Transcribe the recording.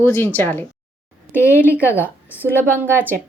పూజించాలి. తేలికగా సులభంగా.